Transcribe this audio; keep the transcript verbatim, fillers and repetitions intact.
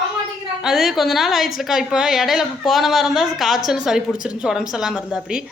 அது கொஞ்ச நாள் ஆயிடுச்சுக்கா. இப்போ இடையில போன வாரம் தான் காய்ச்சல் சளி பிடிச்சிருந்துச்சு, உடம்பு சரியில்லாமல் இருந்தா அப்படி.